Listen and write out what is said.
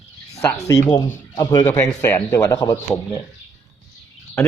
สระสีมุมอำเภอกำแพงแสนจังหวัดนครปฐมเนี่ย